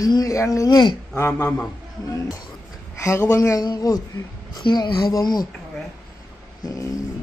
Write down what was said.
Yang ini. Am, am, am. Hakabang yang aku. Nang habamo.